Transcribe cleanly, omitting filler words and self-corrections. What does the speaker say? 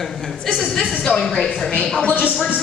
This is going great for me. We're just